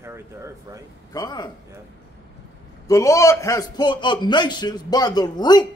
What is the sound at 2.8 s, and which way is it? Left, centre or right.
A man's voice, centre.